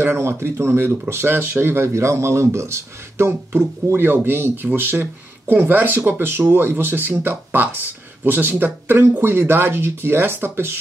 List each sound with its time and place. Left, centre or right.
0.0 s speech: right